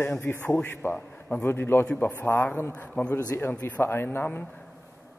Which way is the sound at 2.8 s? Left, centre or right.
Left.